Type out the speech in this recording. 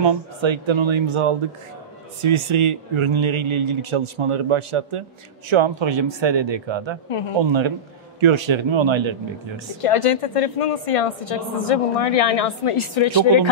Tamam, SAİK'ten onayımızı aldık. Swiss Re ürünleriyle ilgili çalışmaları başlattı. Şu an projemiz SEDDK'da. Onların görüşlerini ve onaylarını bekliyoruz. Peki acente tarafına nasıl yansıyacak sizce bunlar? Yani aslında iş süreçleri